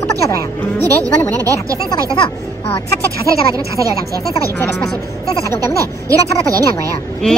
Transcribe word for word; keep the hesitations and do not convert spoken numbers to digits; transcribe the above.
첫 바퀴가 돌아요. 이 매, 이거는 뭐냐면 매 바퀴에 센서가 있어서 어, 차체 자세를 잡아주는 자세 제어 장치에 센서가 일 초에 몇십 번씩 센서 작용 때문에 일반 차보다 더 예민한 거예요. 음.